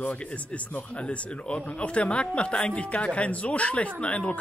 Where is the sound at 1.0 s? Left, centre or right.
Left.